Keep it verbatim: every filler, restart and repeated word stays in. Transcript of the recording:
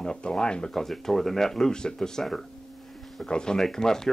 Up the line because it tore the net loose at the center. Because when they come up here,